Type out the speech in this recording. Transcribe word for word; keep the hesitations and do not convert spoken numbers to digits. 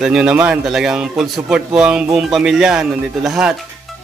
Alam nyo naman, talagang full support po ang buong pamilya. Nandito lahat.